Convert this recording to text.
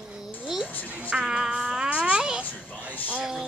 I A.